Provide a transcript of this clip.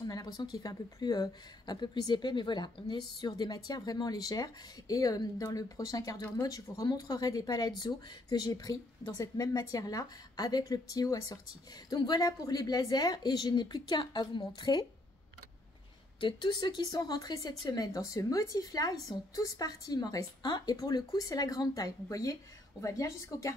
On a l'impression qu'il fait un peu plus épais, mais voilà, on est sur des matières vraiment légères. Et dans le prochain quart d'heure mode, je vous remontrerai des palazzos que j'ai pris dans cette même matière-là, avec le petit haut assorti. Donc voilà pour les blazers, et je n'ai plus qu'un à vous montrer. De tous ceux qui sont rentrés cette semaine dans ce motif-là, ils sont tous partis, il m'en reste un. Et pour le coup, c'est la grande taille. Vous voyez, on va bien jusqu'au quart.